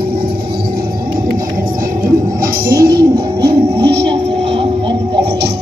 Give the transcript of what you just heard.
देवी माँ ने महिषासुर का वध कर दिया।